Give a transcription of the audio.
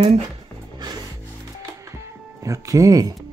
이렇게.